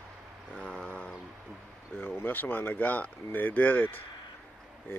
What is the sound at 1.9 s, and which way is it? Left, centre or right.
Speech, left.